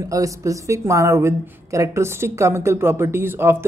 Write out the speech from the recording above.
a specific manner with characteristic chemical properties of the